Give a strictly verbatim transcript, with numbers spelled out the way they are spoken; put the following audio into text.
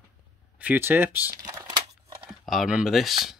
A few tapes. I remember this.